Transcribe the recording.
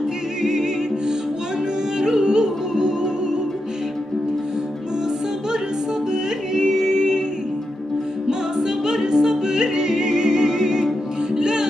وأنا أروح ما صبر صبري، ما صبر صبري. لا.